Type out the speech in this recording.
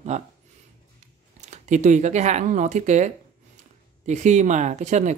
Đó. Thì tùy các cái hãng nó thiết kế. Thì khi mà cái chân này.